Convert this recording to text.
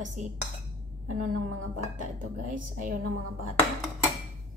Kasi ano ng mga bata ito, guys. Ayaw ng mga bata.